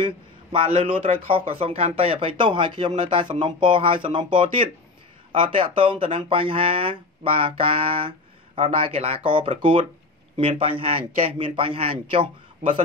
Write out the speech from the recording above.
បាទលើលួត្រូវខុសក៏សូមខន្តីអភ័យទោសហើយខ្ញុំនៅតែសំណូមពរហើយសំណូមពរទៀត តាក់ទងទៅនឹងបញ្ហាបាទការដែលកីឡាករប្រកួត មានបញ្ហាអញ្ចេះមានបញ្ហាអញ្ចោះបើសិន។